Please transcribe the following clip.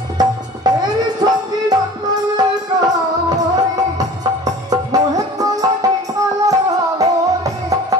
तेरी छोटी मंगल गावोरी, मोहे को लगी।